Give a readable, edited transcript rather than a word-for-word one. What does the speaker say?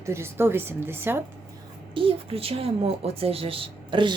180 і включаємо оцей же ж режим.